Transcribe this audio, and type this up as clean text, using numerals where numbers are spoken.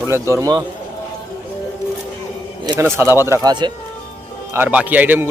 পটলের দোরমা, এখানে সাদা ভাত রাখা আছে। আর বাকি আইটেমগুলো।